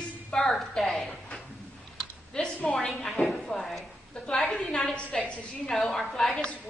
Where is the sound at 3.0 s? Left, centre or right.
Centre.